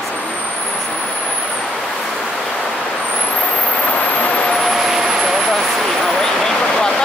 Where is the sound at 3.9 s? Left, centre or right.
Left.